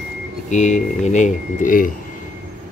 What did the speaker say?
Iki ngene bentuke.